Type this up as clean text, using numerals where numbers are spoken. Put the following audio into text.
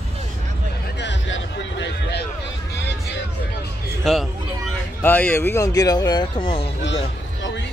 Huh? Oh yeah, we gonna get over there. Come on, we go.